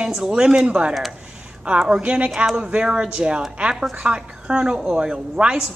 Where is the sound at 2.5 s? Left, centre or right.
Centre.